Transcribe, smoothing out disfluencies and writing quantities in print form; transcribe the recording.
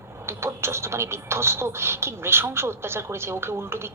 বিপর্যস্ত মানে বিধ্বস্ত, কি নৃশংস অত্যাচার করেছে ওকে উল্টো দিক।